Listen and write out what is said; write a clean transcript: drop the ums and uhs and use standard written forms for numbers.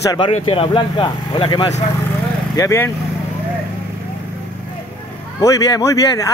Al barrio Tierra Blanca. Hola, ¿qué más? ¿Bien, bien? Muy bien, muy bien.